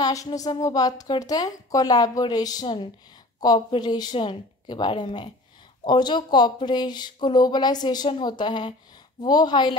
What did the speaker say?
Nationalism वो बात करते हैं कोलैबोरेशन, कॉपरेशन के बारे में, और जो ग्लोबलाइजेशन होता है वो।